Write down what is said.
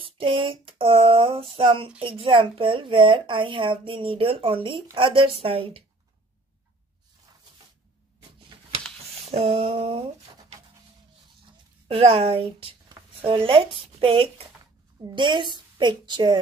Take some example where I have the needle on the other side. So, right. So let's pick this picture.